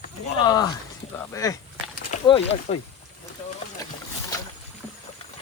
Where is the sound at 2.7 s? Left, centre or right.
Centre.